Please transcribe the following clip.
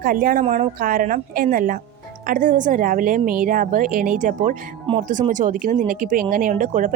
കല്യാണമാണോ കാരണം എന്നല്ല. അടുത്ത ദിവസം രാവിലെ മീരാബ് എണീറ്റപ്പോൾ മൊർത്തുസുമ ചോദിക്കുന്നു, നിനക്കിപ്പോൾ എങ്ങനെയുണ്ട്, കുഴപ്പം?